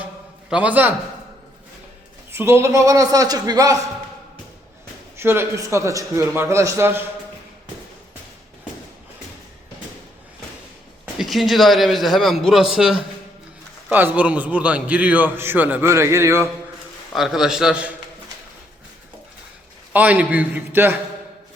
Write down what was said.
Ramazan. Su doldurma vanası açık, bir bak. Şöyle üst kata çıkıyorum arkadaşlar. İkinci dairemiz de hemen burası. Gaz borumuz buradan giriyor. Şöyle böyle geliyor. Arkadaşlar, aynı büyüklükte.